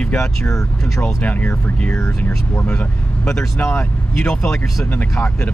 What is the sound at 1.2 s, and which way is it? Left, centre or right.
Speech, left.